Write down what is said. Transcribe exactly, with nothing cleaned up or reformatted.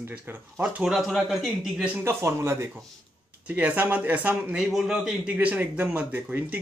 करो और थोड़ा थोड़ा करके इंटीग्रेशन का फॉर्मूला देखो, ठीक है। ऐसा मत ऐसा नहीं बोल रहा हूँ कि इंटीग्रेशन एकदम मत देखो।